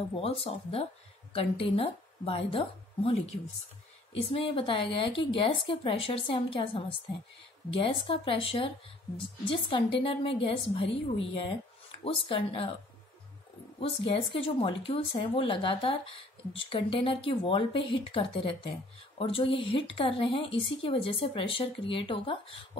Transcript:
Walls of the container by the molecules. इसमें ये बताया गया है कि गैस के प्रेशर से हम क्या समझते हैं। गैस का प्रेशर, जिस कंटेनर में गैस भरी हुई है उस गैस के जो मॉलिक्यूल्स हैं वो लगातार कंटेनर की वॉल पे हिट करते रहते हैं और जो ये हिट कर रहे हैं इसी की वजह से प्रेशर क्रिएट होगा।